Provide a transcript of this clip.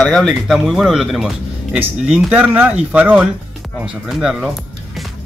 Cargable que está muy bueno, que lo tenemos. Es linterna y farol. Vamos a prenderlo.